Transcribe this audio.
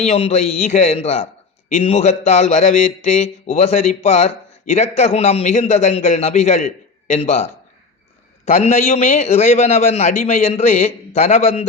ஒன்றை ஈக என்றார். இன்முகத்தால் வரவேற்றே உபசரிப்பார். இரக்க குணம் மிகுந்ததங்கள் நபிகள் என்பார். தன்னையுமே இறைவனவன் அடிமை என்றே தனவந்த.